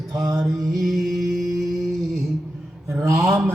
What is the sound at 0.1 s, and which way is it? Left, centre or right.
Mantra, centre.